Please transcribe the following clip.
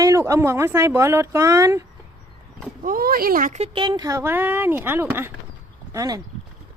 ลูกเอาหมวกมาใส่บ่อรถก่อน โอ้ยอีหลาคือเก่งค่ะว่านี่เอาลูกอ่ะ เอานั่น